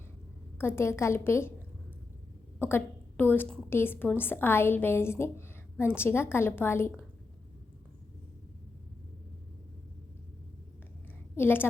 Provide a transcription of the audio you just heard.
కొద్దిగా కలిపి ఒక 2 tea spoons oil వేసి మంచిగా కలపాలి. ఇలా.